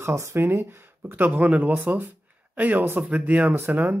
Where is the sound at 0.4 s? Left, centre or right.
Right.